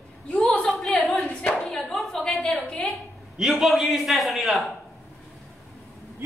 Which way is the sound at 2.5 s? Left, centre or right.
Centre.